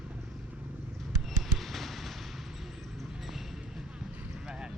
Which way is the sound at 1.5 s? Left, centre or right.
Centre.